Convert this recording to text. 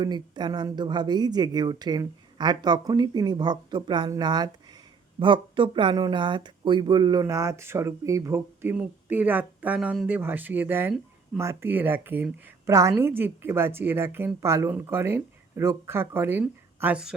নিত্যানন্দভাবেই জেগে ওঠেন। আর তখনই তিনি ভক্তপ্রাণনাথ, ভক্তপ্রাণনাথ, কৈবল্যনাথ স্বরূপেই ভক্তি মুক্তির আত্মানন্দে ভাসিয়ে দেন, মাতিয়ে রাখেন, প্রাণী জীবকে বাঁচিয়ে রাখেন, পালন করেন, রক্ষা করেন, আশ্রয়।